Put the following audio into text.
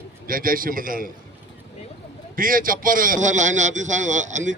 జై జై శ్రీమన్నారాయణ. బిహెచ్ అప్పారావు గారు ఆయన ఆర్థిక సాయం.